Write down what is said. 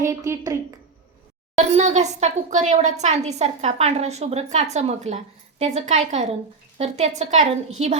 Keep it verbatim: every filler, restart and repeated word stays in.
आहे ती ट्रिक. तर न घासता कुकर एवढा चांदीसारखा पांढरा शुभ्र का चमकला, त्याचं काय कारण? तर त्याचं कारण ही.